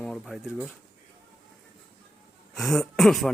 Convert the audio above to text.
আমার ভাইদের ঘর।